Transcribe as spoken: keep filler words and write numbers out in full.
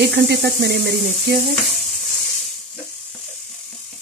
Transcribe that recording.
एक घंटे तक मैंने मैरिनेट किया है।